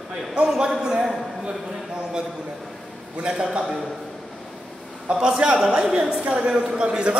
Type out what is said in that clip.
Aí, ó. Não, não gosto de boné. Não gosta de boné? Não, não gosto de boné. Boné é o cabelo. Rapaziada, vai vendo que esse cara ganhou aqui pra mim.